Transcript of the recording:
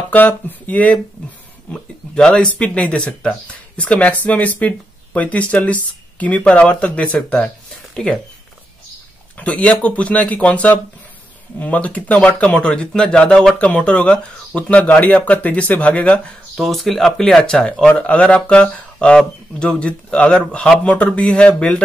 आपका ये ज्यादा स्पीड नहीं दे सकता, इसका मैक्सिमम स्पीड 35-40 किमी पर आवर तक दे सकता है, ठीक है। तो ये आपको पूछना है कि कौन सा मतलब कितना वाट का मोटर है। जितना ज्यादा वाट का मोटर होगा उतना गाड़ी आपका तेजी से भागेगा, तो उसके लिए आपके लिए अच्छा है। और अगर आपका अगर हाफ मोटर भी है, बेल्ट।